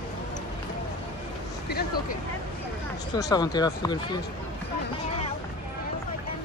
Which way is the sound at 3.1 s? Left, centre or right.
Centre.